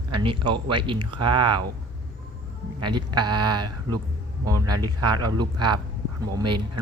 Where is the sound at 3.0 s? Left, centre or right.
Centre.